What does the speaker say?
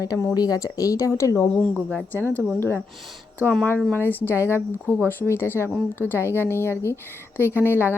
এটা মৌরি গাছ, এইটা হচ্ছে লবঙ্গ গাছ, জানো তো বন্ধুরা। তো আমার মানে জায়গা খুব অসুবিধা, সেরকম তো জায়গা নেই আর কি, তো এখানে।